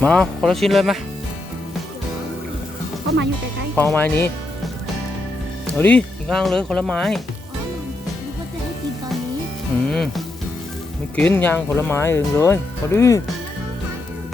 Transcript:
มาคนละชิ้นเลยมา เข้ามาอยู่ใกล้ พอไม้นี้ เอาดิอีกข้างเลยคนละไม้ อ๋อนึกว่าจะให้กินตอนนี้ ไม่กินย่างผลไม้เองเลยเอาดิ